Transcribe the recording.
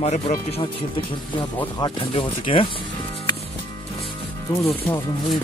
हमारे बर्फ के साथ खेलते खेलते बहुत हाथ ठंडे हो चुके हैं। तो दोस्तों आप लोगों को।